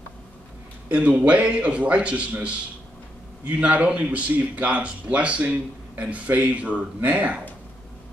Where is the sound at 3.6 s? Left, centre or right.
Centre.